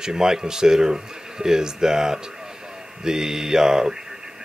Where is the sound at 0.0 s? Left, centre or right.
Right.